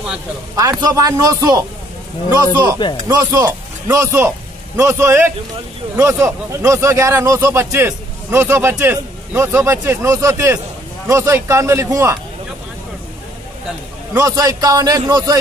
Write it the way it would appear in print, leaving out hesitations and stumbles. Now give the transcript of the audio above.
805, 900, 900, 900, 900, 901, 900, 911, 925, 925, 925, 930, 951 में लिखूंगा। 951 एक, 900।